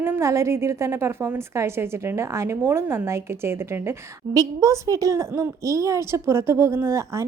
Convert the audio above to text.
നല്ല രീതിയിൽ തന്നെ പെർഫോമൻസ് കാഴ്ചവെച്ചിട്ടുണ്ട്. അനുമോളും നന്നായി ചെയ്തിട്ടുണ്ട്. ബിഗ് ബോസ് വീട്ടിൽ നിന്നും ഈ ആഴ്ച പുറത്തു പോകുന്നത്.